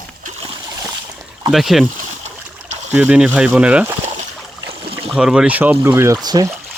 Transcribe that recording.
দেখেন প্রিয় দিনী ভাই বোনেরা, ঘরবাড়ি সব ডুবে যাচ্ছে।